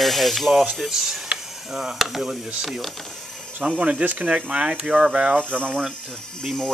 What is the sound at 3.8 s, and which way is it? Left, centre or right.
Speech, right.